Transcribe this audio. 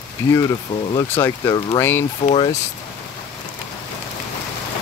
Beautiful. It looks like the rainforest.